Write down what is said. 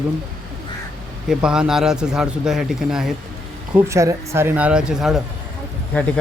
हे पहा, नारळाचं झाडसुद्धा ह्या ठिकाणी आहेत. खूप सारे सारे नारळाचे झाडं ह्या ठिकाणी.